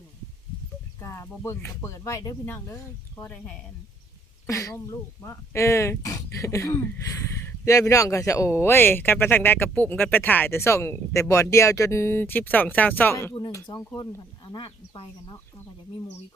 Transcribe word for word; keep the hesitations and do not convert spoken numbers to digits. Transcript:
กะบ่เบิ่งก็เปิดไว้เด้อพี่น้องเด้อพอได้แหนขนมลูกบ่ เออ เดี๋ยวพี่น้องก็จะโอ้ยกันไปทางใดกระปุ่มกันไปถ่ายแต่ส่อง แต่บอนเดียวจนชิบสองเศร้าสอง ไปผู้หนึ่งสองคนเพิ่นอันนั้นไปกันเนาะเราก็อยากมีหมู่มี